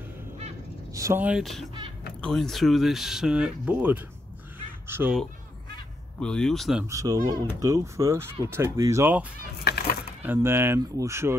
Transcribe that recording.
Side going through this board, so we'll use them. So what we'll do first, we'll take these off and then we'll show